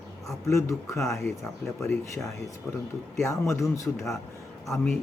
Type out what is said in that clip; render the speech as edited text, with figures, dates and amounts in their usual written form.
आपलं दुःख आहेच, आपल्या परीक्षा आहेच, परंतु त्यामधून सुद्धा आम्ही.